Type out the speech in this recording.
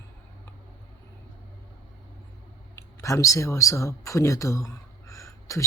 밤새워서 분유도.